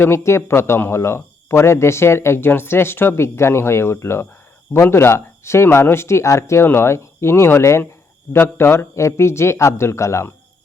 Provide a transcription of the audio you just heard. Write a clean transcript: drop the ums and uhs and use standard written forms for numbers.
মাধ্যমিকে প্রথম হলো, পরে দেশের একজন শ্রেষ্ঠ বিজ্ঞানী হয়ে উঠল। বন্ধুরা, সেই মানুষটি আর কেউ নয়, ইনি হলেন ডক্টর এপিজে আব্দুল কালাম।